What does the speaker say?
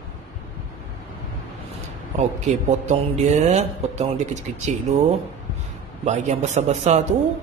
Okey, potong dia kecil-kecil dulu. Bahagian besar-besar tu.